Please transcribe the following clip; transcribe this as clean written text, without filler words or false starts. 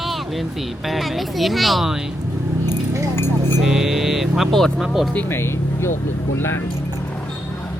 เล่นสีแป้งไหนยิ้มหน่อย โอเค มาปลดมาปลดซีกไหน โยกหลุดบนล่าง